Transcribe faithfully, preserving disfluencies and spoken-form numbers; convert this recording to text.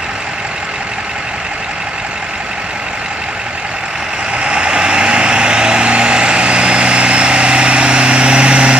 (no speech)